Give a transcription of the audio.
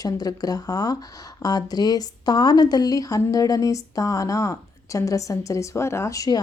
ಚಂದ್ರಗ್ರಹ. ಆದರೆ ಸ್ಥಾನದಲ್ಲಿ 12ನೇ ಸ್ಥಾನ ಚಂದ್ರ ಸಂಚರಿಸುವ ರಾಶಿ.